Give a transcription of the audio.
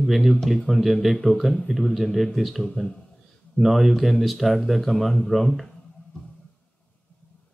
When you click on generate token, it will generate this token. Now you can start the command prompt.